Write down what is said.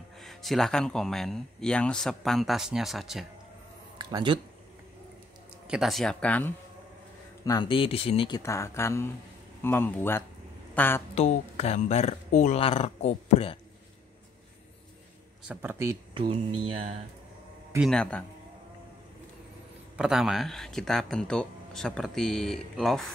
Silahkan komen yang sepantasnya saja. Lanjut, kita siapkan. Nanti di sini kita akan membuat tato gambar ular kobra seperti dunia binatang. Pertama, kita bentuk seperti love.